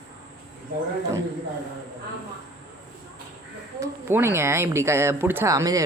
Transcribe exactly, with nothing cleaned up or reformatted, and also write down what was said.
பூனைங்க இப்படி க பிடிச்சா அமைதியாக.